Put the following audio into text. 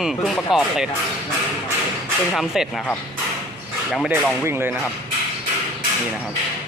เพิ่งประกอบเสร็จ เพิ่งทำเสร็จนะครับ ยังไม่ได้ลองวิ่งเลยนะครับ นี่นะครับ